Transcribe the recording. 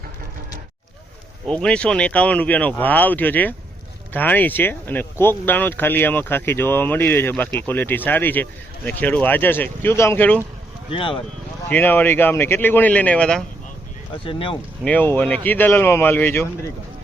1951 રૂપિયાનો ભાવ થયો છે. ધાણી છે અને કોક દાણો જ ખાલી આમાં ખાખી જોવા મળી રહ્યો છે. બાકી ક્વોલિટી સારી છે અને ખેડૂત હાજર છે. કયું ગામ ખેડૂત? ઝીણાવાડી. ઝીણાવાડી ગામને. કેટલી ગુણી લઈને આવ્યા હતા? હશે 90. 90. અને કી દલાલમાં માલ વેચો? ચંદ્રિકા.